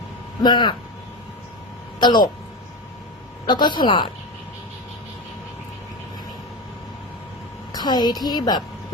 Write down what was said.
มาก ตลก แล้วก็ฉลาด ใครที่แบบ